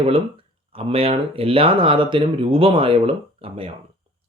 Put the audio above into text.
അമ്മയാണ്, എല്ലാ നാദത്തിനും രൂപമായവളും അമ്മയാണ്.